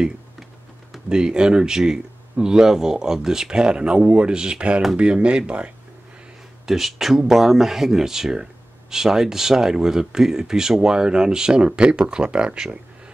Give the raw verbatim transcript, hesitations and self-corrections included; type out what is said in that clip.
The energy level of this pattern. Now, what is this pattern being made by? There's two bar magnets here, side to side, with a piece of wire down the center, paper clip actually.